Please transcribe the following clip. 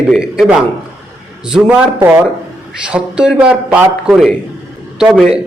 এবং জুমার পর 70 বার পাঠ করে তবে।